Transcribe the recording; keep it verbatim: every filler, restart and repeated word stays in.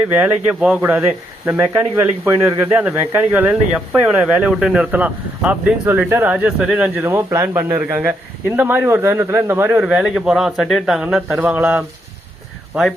வேலைக்கே போகக்கூடாது, இந்த மெக்கானிக் வேலைக்கு போயின்னு இருக்கிறது, அந்த மெக்கானிக் வேலையிலேருந்து எப்போ இவனை வேலையை விட்டு நிறுத்தலாம் அப்படின்னு சொல்லிட்டு ராஜேஸ்வரி ரஞ்சிதமும் பிளான் பண்ணிருக்காங்க. இந்த மாதிரி ஒரு தருணத்தில் இந்த மாதிரி ஒரு வேலைக்கு போகிறோம், சர்டிஃபிகேட் தாங்கன்னா தருவாங்களா? வாய்ப்பு.